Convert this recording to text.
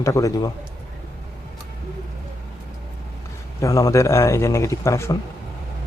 করে দিব। এটা হলো আমাদের এই যে নেগেটিভ কানেকশন।